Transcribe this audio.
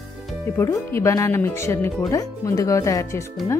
ఇప్పుడు ఈ బనానా మిక్చర్ని కూడా ముందుగా తయారు చేసుకున్న